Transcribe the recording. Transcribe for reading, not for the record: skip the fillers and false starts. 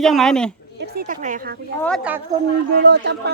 จากไหนนี่ FC จากไหนคะคุณ อ๋อจากคุณยูโรจำปา